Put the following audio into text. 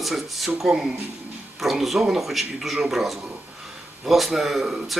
Це цілком прогнозовано, хоч і дуже образливо. Власне, це.